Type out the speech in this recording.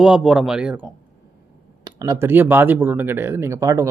போகிற மாதிரியே இருக்கும். ஆனால் பெரிய பாதிப்பு ஒன்றும் கிடையாது. நீங்கள் பாட்டு உங்கள்